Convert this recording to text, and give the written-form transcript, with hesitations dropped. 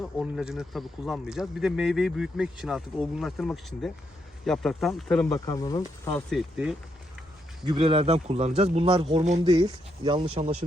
Onun ilacını tabii kullanmayacağız. Bir de meyveyi büyütmek için, artık olgunlaştırmak için de yapraktan Tarım Bakanlığı'nın tavsiye ettiği gübrelerden kullanacağız. Bunlar hormon değil. Yanlış anlaşılmasın.